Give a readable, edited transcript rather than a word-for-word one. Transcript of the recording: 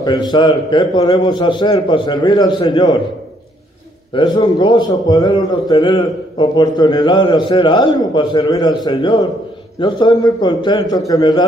Pensar qué podemos hacer para servir al Señor. Es un gozo poder uno tener oportunidad de hacer algo para servir al Señor. Yo estoy muy contento que me dan.